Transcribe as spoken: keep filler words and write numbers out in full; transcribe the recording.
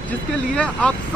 जिसके लिए आप।